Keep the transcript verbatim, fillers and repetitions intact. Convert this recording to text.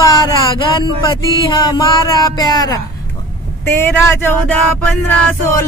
बारा गणपती हमारा प्यारा, तेरा चौदा पंधरा सोळा.